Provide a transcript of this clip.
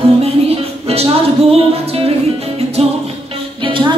Many rechargeable battery and don't.